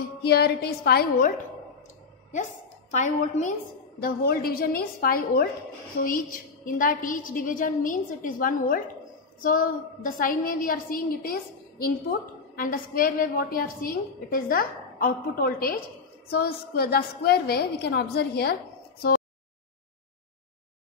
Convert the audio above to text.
Here it is 5 volt. Yes, 5 volt means the whole division is 5 volt. So each division means it is 1 volt. So the sine wave we are seeing, it is input, and the square wave what we are seeing, it is the output voltage. So the square wave we can observe here. So